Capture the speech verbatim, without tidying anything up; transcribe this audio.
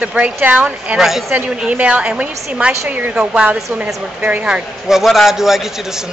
The breakdown, and I Right. can send you an email. And when you see my show, you're gonna go, wow, this woman has worked very hard. Well, what I do, I get you to.